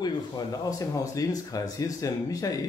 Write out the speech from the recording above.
Liebe Freunde aus dem Haus Lebenskreis, hier ist der Michael.